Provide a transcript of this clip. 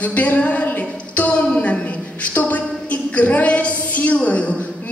Вбирали тоннами, чтобы, играя силою,